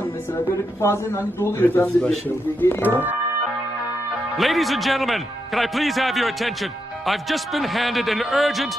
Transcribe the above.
Mesela böyle bir bazen hani doluyor, ben de başlayalım. Geliyor. Ladies and gentlemen, can I please have your attention? I've just been handed an urgent